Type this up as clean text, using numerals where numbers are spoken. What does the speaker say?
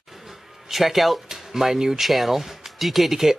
Check out my new channel, DKDK.